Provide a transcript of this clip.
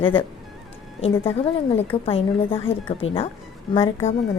இந்த தகவல் உங்களுக்கு பயனுள்ளதாக இருக்குது அப்படின்னா மறக்காமல் உங்கள்